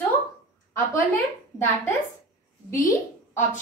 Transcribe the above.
So upper limb, that is B option.